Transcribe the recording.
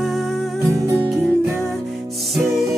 Can I see?